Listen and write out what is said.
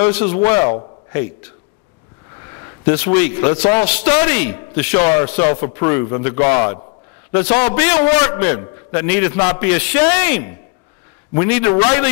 Notice as well, hate. This week, let's all study to show ourselves approved unto God. Let's all be a workman that needeth not be ashamed. We need to rightly